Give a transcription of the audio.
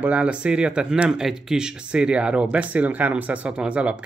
Áll a széria, tehát nem egy kis szériáról beszélünk, 360 az alap.